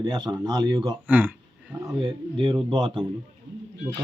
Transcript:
ದೇವಸ್ಥಾನ ನಾಲ್ ಯುಗ. ಅವೇ ದೇವರು ಉದ್ಭವ ಆತಮಲು. ಬೊಕ್ಕ.